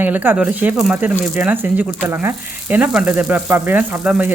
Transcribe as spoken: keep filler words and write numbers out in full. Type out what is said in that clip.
அதோட ஷேப்பை மாற்றி நம்ம எப்படி வேணால் செஞ்சு கொடுத்துடலாங்க. என்ன பண்ணுறது, இப்போ அப்படியெல்லாம் சாப்பிடாம.